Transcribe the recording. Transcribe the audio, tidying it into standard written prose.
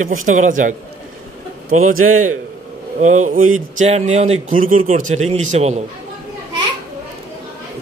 প্রশ্ন করা যাক। বলো যে ওই চেয়ার নিয়ে অনেক ঘুরঘুর করছে, এটা ইংলিশে বলো। হ্যাঁ।